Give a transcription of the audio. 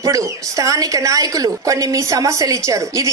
ఇప్పుడు స్థానిక నాయకులు కొన్ని మీ సమస్యలు ఇచ్చారు. ఇది.